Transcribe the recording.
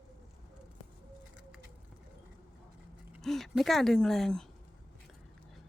ไม่กล้าดึงแรง